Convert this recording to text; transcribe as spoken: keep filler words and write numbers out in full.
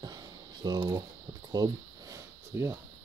So, at the club. So yeah.